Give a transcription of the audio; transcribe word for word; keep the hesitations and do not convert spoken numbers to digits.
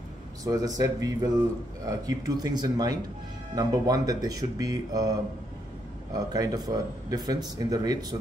So as I said, we will uh, keep two things in mind. Number one, that there should be a, a kind of a difference in the rate so